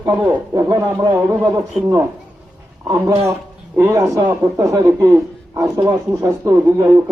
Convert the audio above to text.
পাবো। এখন আমরা অভিভাবক শূন্য। আমরা এই আশা প্রত্যাশা রেখে আর সবার সুস্বাস্থ্য ও দীর্ঘায়ু।